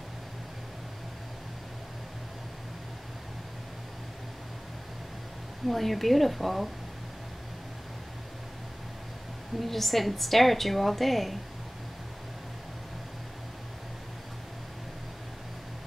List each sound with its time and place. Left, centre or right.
5.7 s a woman's voice: centre
9.6 s a woman's voice: centre